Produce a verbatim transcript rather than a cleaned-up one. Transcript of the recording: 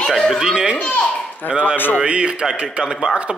Kijk, bediening. En dan hebben we hier, kijk, kan ik mijn achter.